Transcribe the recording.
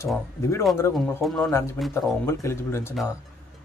இந்த வீடு வாங்குற உங்கள் home loan arrange பண்ணி தரோம். உங்களுக்கு எலிஜிபிள் இருந்துச்சுன்னா.